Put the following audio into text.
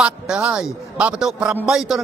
បាត់ទៅហើយ បាទ បន្ទុក8ទល់